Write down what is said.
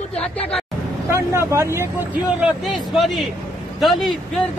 टन्न भरिएको थियो र देशभरि दलित।